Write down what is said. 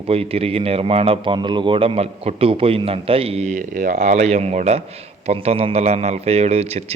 పోయి తిరిగి నిర్మాణ పనులు కూడా కొట్టుకుపోయిందంట ఈ ఆలయం కూడా. 1947 చర్చి.